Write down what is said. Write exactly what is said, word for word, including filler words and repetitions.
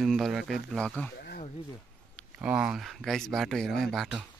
दरबारकै vlog हो। अँ guys, बाटो हेरौँ है, बाटो।